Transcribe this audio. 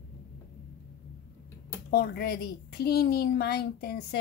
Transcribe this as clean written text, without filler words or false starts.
Already cleaning my